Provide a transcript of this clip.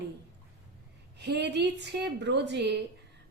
হেরিছে ব্রজে।